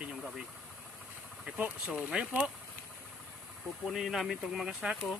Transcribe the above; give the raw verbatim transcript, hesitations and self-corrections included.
Inyong gawin. Okay po, so ngayon po, pupunin namin itong mga sako.